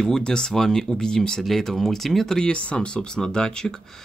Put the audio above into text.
Сегодня с вами убедимся. Для этого мультиметр есть, сам, собственно, датчик.